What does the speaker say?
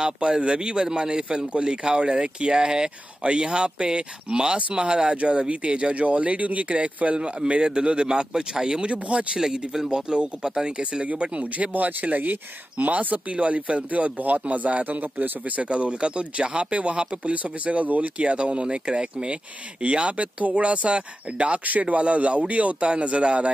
यहाँ पर रवि वर्मा ने फिल्म को लिखा और डायरेक्ट किया है और यहाँ पे मास महाराजा रवि तेजा, जो ऑलरेडी उनकी क्रैक फिल्म मेरे दिलो दिमाग पर छाई है, मुझे बहुत अच्छी लगी थी फिल्म। बहुत लोगों को पता नहीं कैसी लगी, बट मुझे बहुत अच्छी लगी। मास अपील वाली फिल्म थी और बहुत मजा आया था उनका पुलिस ऑफिसर का रोल का। तो जहाँ पे वहाँ पे पुलिस ऑफिसर का रोल किया था उन्होंने क्रैक में, यहाँ पे थोड़ा सा डार्क शेड वाला राउडी अवतार नजर आ रहा है।